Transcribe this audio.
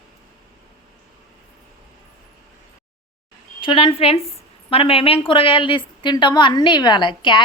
చూడండి ఫ్రెండ్స్, మనం ఏమేం కూరగాయలు తింటామో అన్నీ ఇవ్వాలి.